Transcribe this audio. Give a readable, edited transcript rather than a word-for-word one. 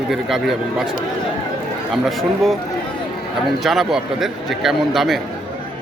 দুধের গাভী এবং বাছুর। আমরা শুনবো এবং জানাবো আপনাদের যে কেমন দামে।